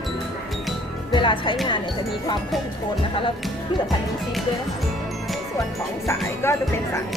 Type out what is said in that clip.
เวลาใช้งานเนี่ยจะมีความคงทนนะคะ แล้วที่สำคัญมีซิปด้วยนะคะในส่วนของสายก็จะเป็นสาย